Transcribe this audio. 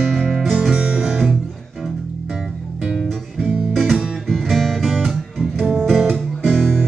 (no speech)